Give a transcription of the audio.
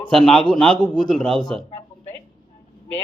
Sir, నాకు బూతులు రావు sir.